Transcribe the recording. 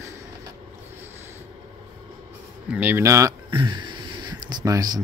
Maybe not. It's nice and